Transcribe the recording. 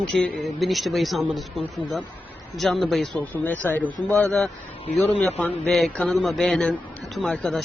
Ki bilinçli bahis almanız konusunda canlı bahis olsun vesaire olsun. Bu arada yorum yapan ve kanalıma beğenen tüm arkadaşlar.